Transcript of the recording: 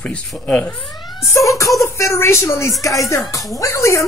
Priest for Earth. Someone call the Federation on these guys. They're clearly